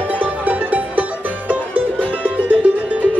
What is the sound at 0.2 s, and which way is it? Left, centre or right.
Music, right.